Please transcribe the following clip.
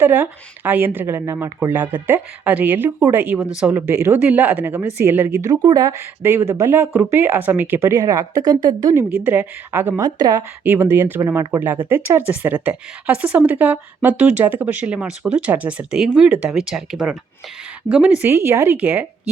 ಆ ಯಂತ್ರಗಳನ್ನು ಮಾಡಿಕೊಳ್ಳಾಗುತ್ತೆ. ಆದರೆ ಎಲ್ಲರಿಗೂ ಕೂಡ ಈ ಒಂದು ಸೌಲಭ್ಯ ಇರೋದಿಲ್ಲ. ಅದನ್ನು ಗಮನಿಸಿ. ಎಲ್ಲರಿಗಿದ್ರೂ ಕೂಡ ದೈವದ ಬಲ, ಕೃಪೆ, ಆ ಸಮಯಕ್ಕೆ ಪರಿಹಾರ ಆಗ್ತಕ್ಕಂಥದ್ದು ನಿಮಗಿದ್ದರೆ ಆಗ ಮಾತ್ರ ಈ ಒಂದು ಯಂತ್ರವನ್ನು ಮಾಡಿಕೊಡ್ಲಾಗುತ್ತೆ. ಚಾರ್ಜಸ್ ಇರುತ್ತೆ. ಹಸ್ತ ಸಾಮುದ್ರಿಕ ಮತ್ತು ಜಾತಕ ಪರಿಶೀಲನೆ ಮಾಡಿಸ್ಬೋದು, ಚಾರ್ಜಸ್ ಇರುತ್ತೆ. ಈಗ ವಿಡಿಯೋದ ವಿಚಾರಕ್ಕೆ ಬರೋಣ. ಗಮನಿಸಿ, ಯಾರಿಗೆ